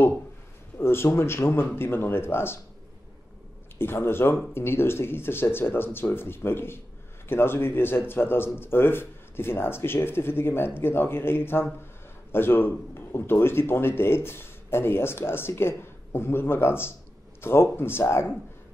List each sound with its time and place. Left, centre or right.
0.7 s a man's voice: left
3.7 s a man's voice: left